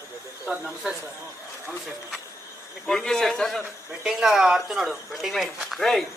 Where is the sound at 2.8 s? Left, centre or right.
Centre.